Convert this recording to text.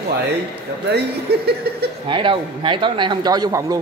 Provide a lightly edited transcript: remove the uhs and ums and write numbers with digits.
Quậy, chụp đi. Hải đâu? Hải tối nay không cho vô phòng luôn.